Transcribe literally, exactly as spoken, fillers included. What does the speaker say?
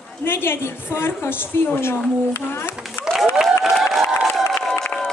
Negyedik Farkas Fiona Móvár.